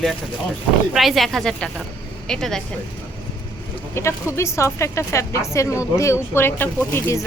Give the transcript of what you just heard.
Price 1000 টাকা। এটা দেখেন, এটা খুবই সফট একটা ফ্যাব্রিক্সের মধ্যে, উপরে একটা কোটি ডিজাইন।